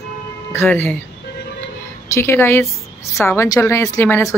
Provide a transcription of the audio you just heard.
घर है। ठीक है गाइस, सावन चल रहे हैं इसलिए मैंने सोचा।